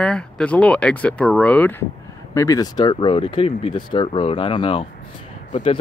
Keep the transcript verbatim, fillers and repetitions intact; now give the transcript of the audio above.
There's a little exit for a road. Maybe this dirt road. It could even be this dirt road. I don't know. But there's